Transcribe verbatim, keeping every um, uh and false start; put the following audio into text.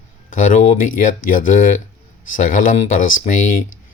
கரோமி யத் யத் சகலம் பரஸ்மை.